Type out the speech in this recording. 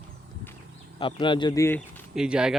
আপনারা যদি এই জায়গা।